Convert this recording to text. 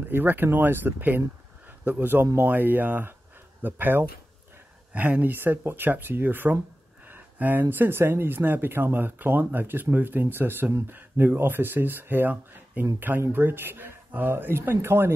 He recognised the pin that was on my lapel, and he said, "What chapter are you from?" And since then, he's now become a client. They've just moved into some new offices here in Cambridge. He's been kind.